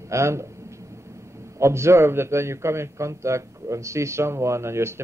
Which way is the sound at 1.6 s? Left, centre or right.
Right.